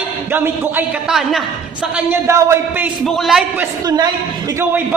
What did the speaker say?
Gamit ko ay katana. Sa kanya daw ay Facebook Light West Tonight. Ikaw ay